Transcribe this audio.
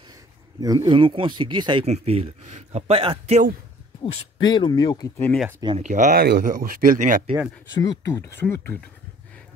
Eu não consegui sair com pelo. Rapaz, até os pelos meus que tremei as pernas aqui. Ah, os pelos da minha perna, sumiu tudo, sumiu tudo.